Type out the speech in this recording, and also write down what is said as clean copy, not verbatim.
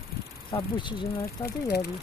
Sa buccia ce l'ha jettata ieri.